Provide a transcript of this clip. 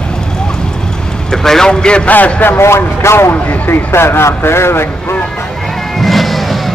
If they don't get past them orange cones you see sitting out there, they can pull.